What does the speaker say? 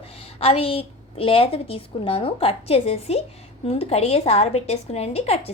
అవి లేతవి తీసుకున్నాను. కట్ చేసేసి ముందు కడిగేసి ఆరబెట్టేసుకునండి, కట్.